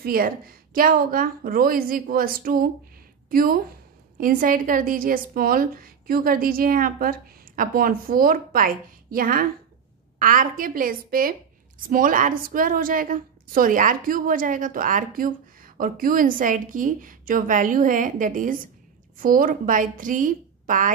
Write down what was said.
Sphere क्या होगा, rho is equals to Q inside कर दीजिए, स्मॉल क्यू कर दीजिए यहाँ पर, अपॉन 4 पाई, यहाँ आर के प्लेस पे small are square हो जाएगा, sorry are cube हो जाएगा, तो आर क्यूब और क्यू इनसाइड की जो वैल्यू है that is 4/3 pi.